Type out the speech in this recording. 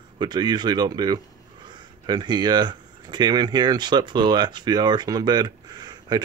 which I usually don't do. And he came in here and slept for the last few hours on the bed. I